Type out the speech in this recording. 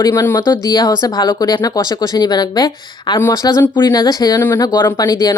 পরিমাণ মতো দিয়া হচ্ছে ভালো করে আপনার কষে কষে নিবে লাগবে। আর মশলা যেন পুরি না যায় সেই জন্য মনে হয় গরম পানি দিয়ে।